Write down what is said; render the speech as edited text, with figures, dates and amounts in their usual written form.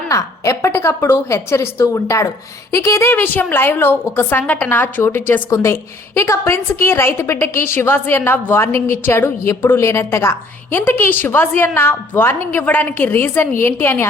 అన్న ఎప్పటికప్పుడు హెచ్చరిస్తూ ఉంటాడు. ఇక ఇదే విషయం లైవ్ లో ఒక సంఘటన చోటు చేసుకుంది. ఇక ప్రిన్స్ కి రైతు బిడ్డకి శివాజీ అన్న వార్నింగ్ ఇచ్చాడు ఎప్పుడూ లేనంతగా. ఇంతకీ శివాజీ అన్న వార్నింగ్ ఇవ్వడానికి రీజన్ ఏంటి అని